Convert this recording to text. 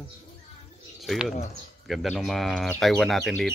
So yun. Ganda ng mga Taiwan natin dito.